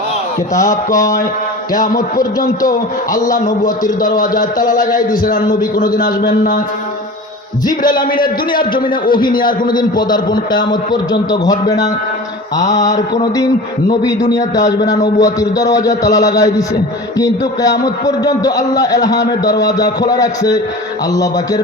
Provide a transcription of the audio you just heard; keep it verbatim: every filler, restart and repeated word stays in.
কিতাব কয়, কিয়ামত পর্যন্ত আল্লাহ নবুয়তির দরওয়াজায় তালা লাগাই দিয়েছেন, আর নবী কোনোদিন আসবেন না। জিবরাইল আমিনের দুনিয়ার জমিনে ওহী নিয়ে আর কোনোদিন পদার্পণ কিয়ামত পর্যন্ত ঘটবে না, আর কোনোদিন নবী দুনিয়াতে আসবে না, নবুয়তির দরওয়াজা তালা লাগাই দিছে। কিন্তু কিয়ামত পর্যন্ত আল্লাহ এলহামের দরওয়াজা খোলা রাখছে। আল্লাহ পাকের।